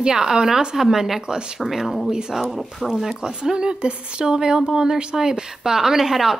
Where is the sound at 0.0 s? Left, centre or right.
Centre.